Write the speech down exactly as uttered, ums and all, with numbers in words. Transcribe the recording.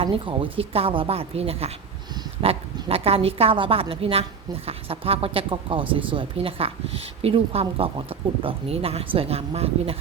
นี้ขอไว้ที่ เก้าร้อย บาทพี่นะคะ รายรายการนี้ เก้าร้อย บาทนะพี่นะนะคะ สภาพก็จะเก่าๆสวยๆพี่นะคะ พี่ดูความเก่าของตะกรุดดอกนี้นะ สวยงามมากพี่นะคะ